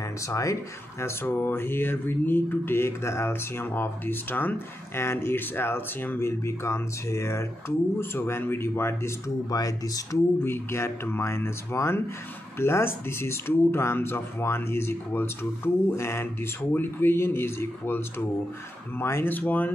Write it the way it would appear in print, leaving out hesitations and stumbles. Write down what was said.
Hand side. So here we need to take the LCM of this term, and its LCM will becomes here 2. So when we divide this 2 by this 2, we get minus 1 plus this is 2 times of 1 is equals to 2, and this whole equation is equals to minus 1.